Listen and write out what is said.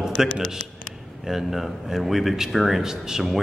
Thickness, and we've experienced some